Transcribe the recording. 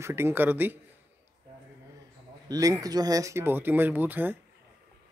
Fitting कर दी। Link जो है इसकी बहुत ही मजबूत है।